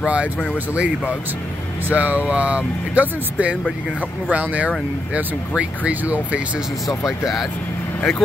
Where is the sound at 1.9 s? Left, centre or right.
Right.